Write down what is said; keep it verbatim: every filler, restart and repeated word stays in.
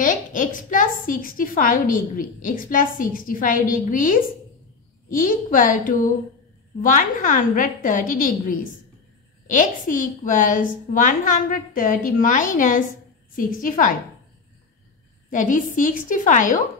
Take x plus sixty-five degree. X plus sixty-five degrees equal to one hundred thirty degrees. X equals one hundred thirty minus sixty-five. That is sixty-five.